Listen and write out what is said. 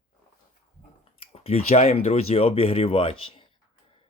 Включаємо, друзі, обігрівач.